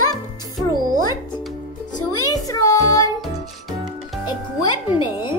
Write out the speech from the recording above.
Chopped fruit, Swiss roll, equipment.